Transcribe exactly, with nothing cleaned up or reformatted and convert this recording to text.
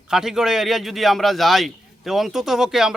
Katigorah area যদি আমরা যাই, তো অন্তত পক্ষে আমরা।